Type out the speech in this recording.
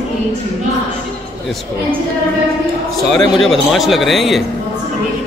इसको सारे मुझे बदमाश लग रहे हैं ये।